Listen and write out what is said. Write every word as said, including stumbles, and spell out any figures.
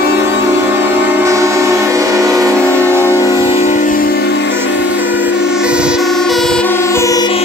(no speech)